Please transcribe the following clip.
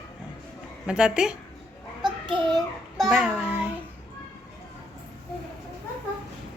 मग जाते. Okay. Bye bye.